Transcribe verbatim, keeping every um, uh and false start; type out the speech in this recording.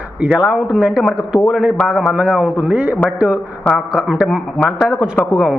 ఇది ఎలా ఉంటుందంటే మనకి తోలు అనేది బాగా మందంగా ఉంటుంది, బట్ అంటే మంట అనేది కొంచెం తక్కువగా ఉంటుంది.